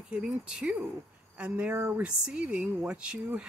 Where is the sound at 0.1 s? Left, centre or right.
Centre.